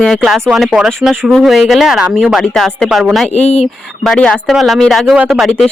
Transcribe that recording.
Class ওয়ানে পড়াশোনা শুরু হয়ে গেলে আর আমিও বাড়িতে আসতে পারবো না। এই বাড়ি আসতে পারলাম, এর আগেও এত বাড়িতে।